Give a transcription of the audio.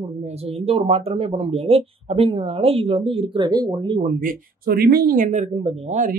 கொடுக்க முடியாது. ஸோ எந்த ஒரு மாற்றமே பண்ண முடியாது. அப்படிங்கிறதுனால இதில் வந்து இருக்கிறவே only one way. So remaining என்ன இருக்குன்னு பார்த்தீங்கன்னா,